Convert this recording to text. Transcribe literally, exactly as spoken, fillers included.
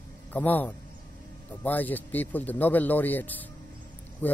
Come on, the wisest people, the Nobel laureates.